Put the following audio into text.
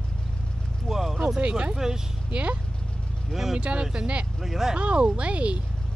Whoa, that's a good fish. Oh, there you go. Yeah? Good fish. And we don't have the net. Look at that. Holy.